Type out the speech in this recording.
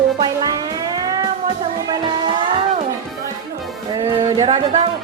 ไปแล้วหม้อชาบูไปแล้ว เออเดี๋ยวเราจะต้อง